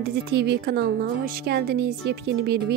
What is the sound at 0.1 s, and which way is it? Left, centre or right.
A woman's voice, right.